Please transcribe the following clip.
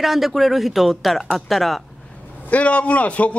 選んでくれる人おったら、あったら。選ぶのは職。